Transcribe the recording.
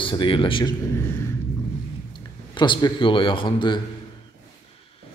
Hissədə yerləşir. Prospekt yola yaxındır.